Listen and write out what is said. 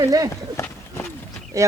લે. એ.